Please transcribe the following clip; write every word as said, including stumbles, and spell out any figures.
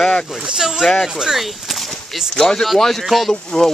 Exactly. It's a Exactly. Tree. Why is it? Why is it called the? Well,